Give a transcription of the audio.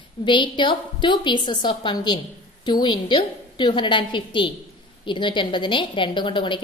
Weight of two pieces of pumpkin, 2 into 250. 250-നെ രണ്ട് കൊണ്ട് ഗുണിക്കുമ്പോൾ.